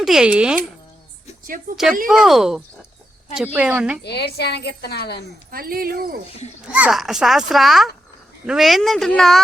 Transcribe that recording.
ఏంటి అయ్యి? చెప్పు చెప్పు, ఏమన్నాయి? ఏడుశనగ విత్తనాలను. పల్లీలు. శాస్త్ర, నువ్వేం తింటున్నావు?